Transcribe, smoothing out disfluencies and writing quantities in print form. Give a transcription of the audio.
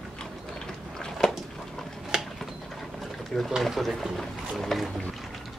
Taky do toho něco řekni, to není nudný.